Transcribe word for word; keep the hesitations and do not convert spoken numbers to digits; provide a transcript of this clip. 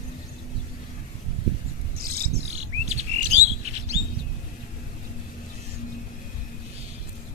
(no speech)